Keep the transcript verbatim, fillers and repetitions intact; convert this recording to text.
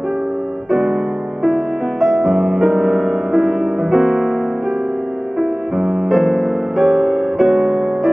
(no speech)